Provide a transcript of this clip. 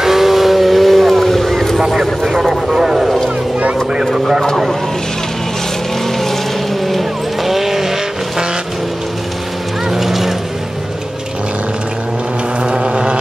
Vilma Pettersson också då. Startnummer 107.